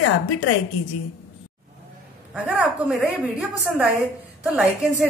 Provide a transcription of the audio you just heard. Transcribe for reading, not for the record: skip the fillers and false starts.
आप भी ट्राई कीजिए। अगर आपको मेरा ये वीडियो पसंद आए तो like and share.